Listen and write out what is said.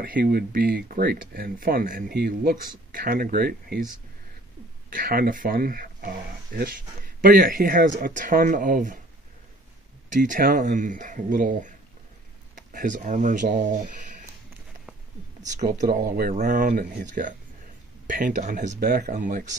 He would be great and fun, and he looks kind of great. He's kind of fun ish. But yeah, he has a ton of detail and little, his armor's all sculpted all the way around, and he's got paint on his back, unlike